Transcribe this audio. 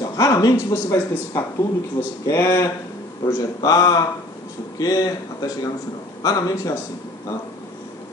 Raramente você vai especificar tudo o que você quer, projetar, não sei o que, até chegar no final. Raramente é assim, tá?